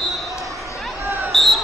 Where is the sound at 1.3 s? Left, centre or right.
Centre.